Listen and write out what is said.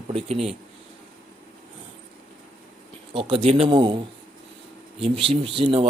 ఒక దినము హింసించిన.